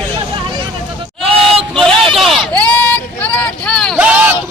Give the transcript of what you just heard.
एक मराठा.